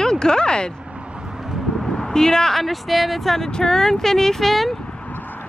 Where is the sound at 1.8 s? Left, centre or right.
Centre.